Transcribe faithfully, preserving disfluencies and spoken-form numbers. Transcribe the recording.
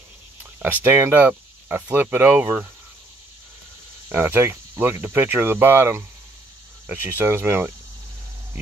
I stand up, I flip it over, and I take a look at the picture of the bottom that she sends me. I'm like,